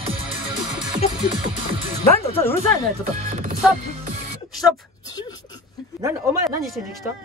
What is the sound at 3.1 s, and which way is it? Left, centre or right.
Speech, right.